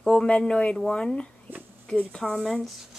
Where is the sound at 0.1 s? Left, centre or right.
Centre.